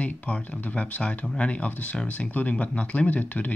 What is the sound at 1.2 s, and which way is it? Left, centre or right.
Speech, left.